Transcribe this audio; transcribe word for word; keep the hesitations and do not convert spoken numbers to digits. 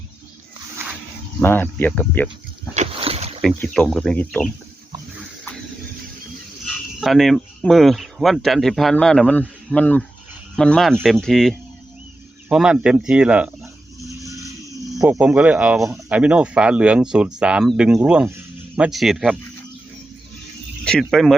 มาเปียกก็เปียก เป็นขี้ตมก็เป็นขี้ตม อันนี้มือวันจันทร์ที่ผ่านมาน่ะมันมันมันม่านเต็มที พอม่านเต็มทีแล้ว พวกผมก็เลยเอาอะมิโนฝาเหลืองสูตรสามดึงร่วงมาฉีดครับ ฉีดไปเหมือน